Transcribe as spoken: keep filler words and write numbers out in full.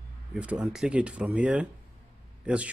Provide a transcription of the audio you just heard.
You have to unclick it from here as